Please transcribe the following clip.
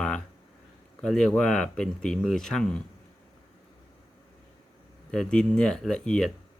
ก็เรียกว่าเป็นฝีมือช่าง แต่ดินเนี่ยละเอียด